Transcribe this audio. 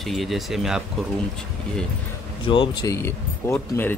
चाहिए, जैसे मैं आपको रूम चाहिए, जॉब चाहिए, कोर्ट मैरिज।